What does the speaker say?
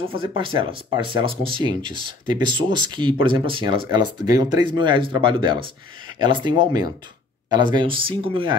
Vou fazer parcelas, parcelas conscientes. Tem pessoas que, por exemplo, assim, elas ganham R$ 3 mil no trabalho delas. Elas têm um aumento. Elas ganham R$ 5 mil.